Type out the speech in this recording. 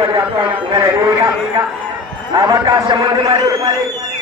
అవకాశం ఉంది మరి.